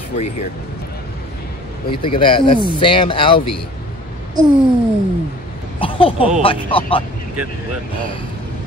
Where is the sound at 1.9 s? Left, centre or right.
Centre.